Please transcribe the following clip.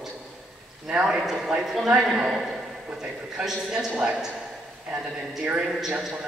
Now a delightful 9-year-old with a precocious intellect and an endearing gentleness.